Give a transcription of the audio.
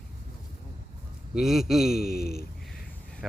นี่